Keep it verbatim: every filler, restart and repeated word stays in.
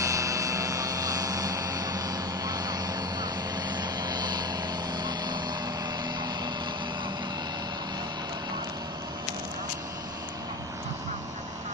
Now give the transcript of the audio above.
(no speech)